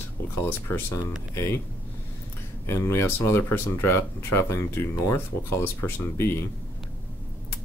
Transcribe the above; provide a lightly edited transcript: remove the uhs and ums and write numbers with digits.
We'll call this person A. And we have some other person traveling due north. We'll call this person B.